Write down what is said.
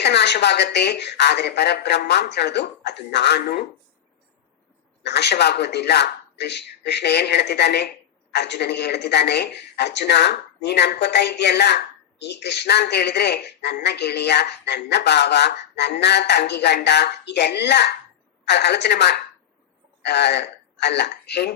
ನಾಶವಾಗತ್ತೆ, ಆದ್ರೆ ಪರಬ್ರಹ್ಮ ಅಂತ ಹೇಳೋದು ಅದು ನಾನು ನಾಶವಾಗೋದಿಲ್ಲ. ಕೃಷ್ಣ ಏನ್ ಹೇಳ್ತಿದ್ದಾನೆ? ಅರ್ಜುನನಿಗೆ ಹೇಳ್ತಿದ್ದಾನೆ, ಅರ್ಜುನ ನೀನ್ ಅನ್ಕೋತಾ ಇದೆಯಲ್ಲ ಈ ಕೃಷ್ಣ ಅಂತ ಹೇಳಿದ್ರೆ ನನ್ನ ಗೆಳೆಯ, ನನ್ನ ಭಾವ, ನನ್ನ ತಂಗಿ ಗಂಡ, ಇದೆಲ್ಲ ಆಲೋಚನೆ ಅಲ್ಲ.